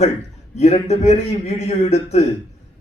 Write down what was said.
இரண்டு பேரையும் வீடியோ எடுத்து.